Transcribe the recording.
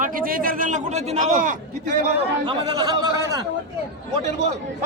बाकीचे विचार त्यांना कुठं ते नाव? किती रे भाऊ? आम्हाला हात लावायला. मोठे बोल.